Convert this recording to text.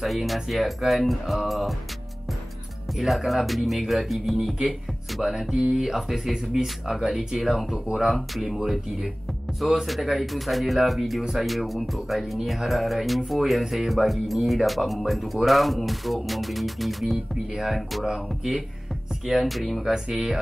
Saya nasihatkan elakkanlah beli Megra TV ni, okay? Sebab nanti after sale service agak leceh lah untuk korang claim warranty dia. So setakat itu sajalah video saya untuk kali ni. Harap-harap info yang saya bagi ni dapat membantu korang untuk membeli TV pilihan korang, okey. Sekian, terima kasih.